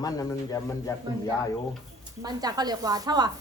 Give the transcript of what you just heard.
มันจะคุมยาอยู่ มันจะเขาเรียกว่าถ้าว่า